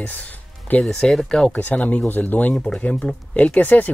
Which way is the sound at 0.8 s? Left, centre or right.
Centre.